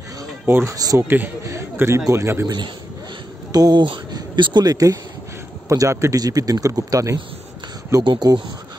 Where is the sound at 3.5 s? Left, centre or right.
Right.